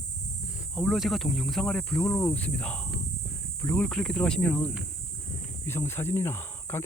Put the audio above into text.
아울러 제가 동영상 아래 블로그를 올려놓습니다. 블로그를 클릭해 들어가시면 위성사진이나 각